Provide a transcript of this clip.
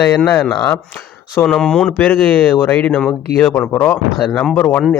என்னன்னா, ஸோ நம்ம 3 பேருக்கு ஒரு ஐடி நம்ம கிவ் பண்ண போகிறோம். அதில் நம்பர் 1.